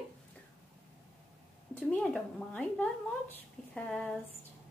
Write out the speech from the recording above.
To me, I don't mind that much because